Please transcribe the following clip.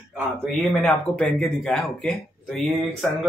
हाँ, तो ये मैंने आपको पहन के दिखाया। ओके, तो ये एक सनग्लास।